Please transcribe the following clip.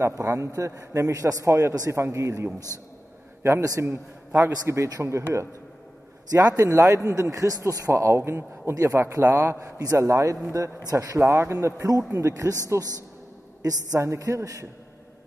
Brannte, nämlich das Feuer des Evangeliums. Wir haben es im Tagesgebet schon gehört. Sie hat den leidenden Christus vor Augen und ihr war klar, dieser leidende, zerschlagene, blutende Christus ist seine Kirche.